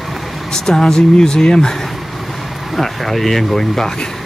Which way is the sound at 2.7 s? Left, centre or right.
Centre.